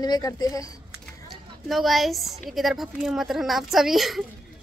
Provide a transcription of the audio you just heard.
करते हैं। No guys, ये किधर भपी मत रहना आप सभी।